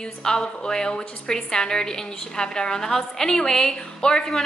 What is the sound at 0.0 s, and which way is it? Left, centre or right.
A woman's voice, centre.